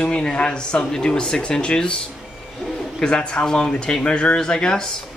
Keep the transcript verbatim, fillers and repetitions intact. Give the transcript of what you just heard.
Assuming it has something to do with six inches, because that's how long the tape measure is, I guess.